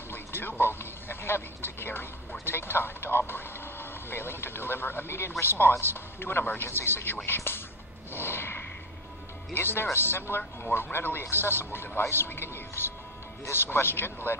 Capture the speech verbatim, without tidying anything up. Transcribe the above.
Too bulky and heavy to carry or take time to operate, failing to deliver immediate response to an emergency situation. Is there a simpler, more readily accessible device we can use? This question led